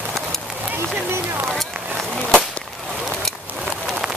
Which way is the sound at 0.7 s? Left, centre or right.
Right.